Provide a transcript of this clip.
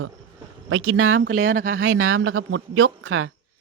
ไปกินน้ำกันแล้วนะคะ ให้น้ำแล้วครับหมดยกค่ะ